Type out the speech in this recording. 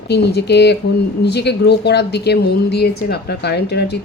আপনি নিজেকে এখন নিজেকে গ্রো করার দিকে মন দিয়েছেন। আপনার কারেন্ট এনার্জি।